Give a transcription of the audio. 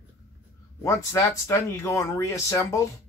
Once that's done, you go and reassemble.